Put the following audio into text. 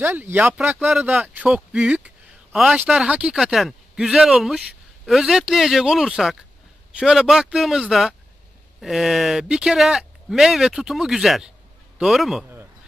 Güzel. Yaprakları da çok büyük. Ağaçlar hakikaten güzel olmuş. Özetleyecek olursak şöyle baktığımızda bir kere meyve tutumu güzel. Doğru mu? Evet.